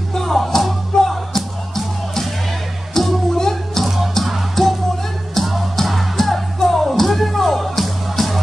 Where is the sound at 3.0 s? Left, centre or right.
Centre.